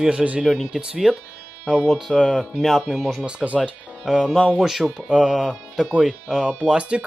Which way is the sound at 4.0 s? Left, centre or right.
Centre.